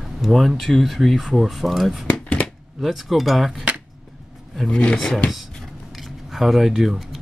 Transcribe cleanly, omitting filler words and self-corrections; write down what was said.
1, 2, 3, 4, 5. Let's go back and reassess. How'd I do?